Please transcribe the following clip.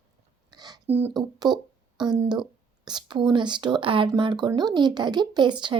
ಉಪ್ಪು ಒಂದು ಸ್ಪೂನಷ್ಟು ಆ್ಯಡ್ ಮಾಡಿಕೊಂಡು ನೀಟಾಗಿ ಪೇಸ್ಟ್.